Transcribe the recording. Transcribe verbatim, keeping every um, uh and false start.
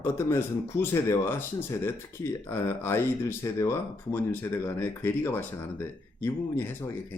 어떤 면에서는 구세대와 신세대, 특히 아, 아이들 세대와 부모님 세대 간의 괴리가 발생하는데 이 부분이 해소하기.